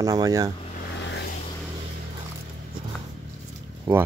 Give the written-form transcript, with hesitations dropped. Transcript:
Namanya. Wah.